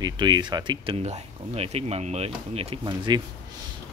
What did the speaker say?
Thì tùy sở thích từng người, có người thích màng mới, có người thích màng zin.